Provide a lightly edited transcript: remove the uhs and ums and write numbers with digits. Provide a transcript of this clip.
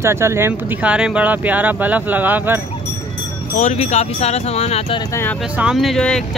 चाचा लैंप दिखा रहे हैं, बड़ा प्यारा बल्ब लगाकर। और भी काफ़ी सारा सामान आता रहता है यहाँ पे। सामने जो है एक।